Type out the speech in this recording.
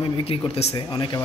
বিক্রি করতেছে অনেকে।